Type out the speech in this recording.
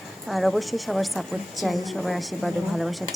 আর অবশ্যই সবার সাপোর্ট চাই, সবার আশীর্বাদ ও ভালোবাসা।